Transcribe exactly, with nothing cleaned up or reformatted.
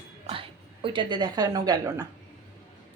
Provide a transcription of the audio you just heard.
ওইটাতে দেখানো গেল না।